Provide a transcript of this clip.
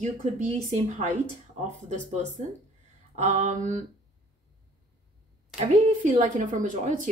You could be same height of this person. I really feel like, you know, for majority